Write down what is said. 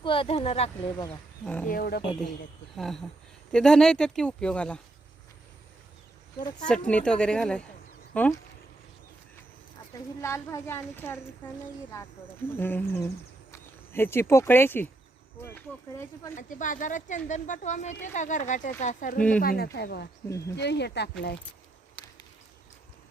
धन राखले बघा. ते एवढं बघून देते. हां हां ते धन येतात की उपयोगाला. तर काय चटणीत वगैरे घालाय. हं? आता ही लाल भाजी आणि 4 दिवसानं येईल आठवड्यात. हम्म. ह्याची पोकळ्याची. होय, पोकळ्याची पण. आणि ते बाजारात चंदन बटवा मिळते का गरगाट्याचा, असा रुंद पाण्याचा आहे बघा, ते हे टाकलाय.